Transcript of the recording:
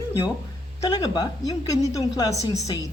Nyo, talaga ba yung ganitong klaseng statement?